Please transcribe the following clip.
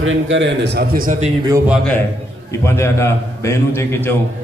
પ્રેમ કરે અને સાથે સાથે એ બ્યો ભાગ આય એ પાંજા અડા બહેનો જેકે ચઉં.